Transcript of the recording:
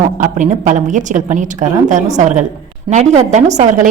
அப்படின்னு பல முயற்சிகள் பண்ணிட்டு இருக்காராம் தனுஷ் அவர்கள். நடிகர் தனுஷ் அவர்களை.